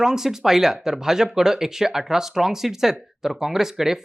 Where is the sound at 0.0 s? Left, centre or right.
Centre.